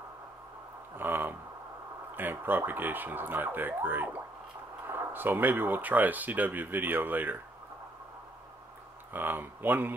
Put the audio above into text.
And propagation's not that great. So maybe we'll try a CW video later. One